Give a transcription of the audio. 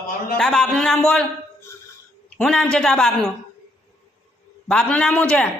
તારા બાપનું નામ બોલ. શું નામ છે તારા બાપનું? બાપનું નામ શું છે?